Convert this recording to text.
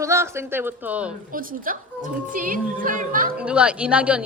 초등학생 때부터 어 진짜? 정치인? 설마? 누가 이낙연.